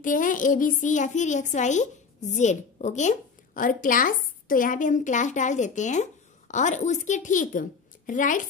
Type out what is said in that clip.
हैं ABC या फिर XYZ, okay. और क्लास, तो यहाँ पे हम क्लास डाल देते हैं और उसके ठीक राइट।